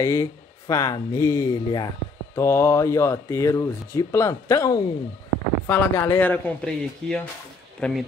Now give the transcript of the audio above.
Aí, família Toyoteiros de plantão. Fala, galera, comprei aqui, ó, pra mim.